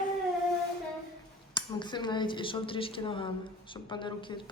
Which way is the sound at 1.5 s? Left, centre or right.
Centre.